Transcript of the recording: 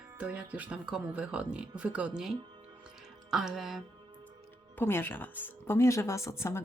To jak już tam komu wygodniej, ale pomierzę Was. Pomierzę Was od samego